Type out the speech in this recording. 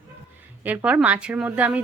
এরপর মাছের মধ্যে আমি